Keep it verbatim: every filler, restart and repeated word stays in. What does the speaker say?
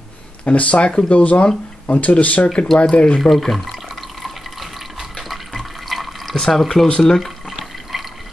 And the cycle goes on until the circuit right there is broken. Let's have a closer look.